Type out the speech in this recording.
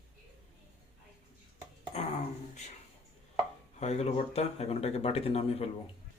হয়ে গেল ভর্তা। এখন এটাকে বাটিতে নামিয়ে ফেলবো।